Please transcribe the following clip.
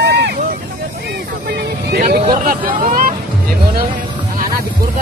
Big Gorda. Ang ana, Big Gorda.